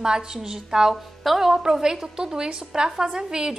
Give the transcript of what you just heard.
Marketing digital. Então eu aproveito tudo isso para fazer vídeo.